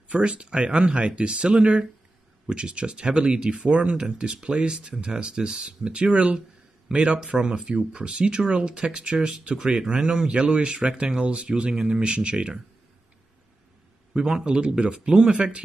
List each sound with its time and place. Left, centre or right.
0.2 s speech: right
11.7 s speech: centre
12.0 s speech: right
14.1 s speech: right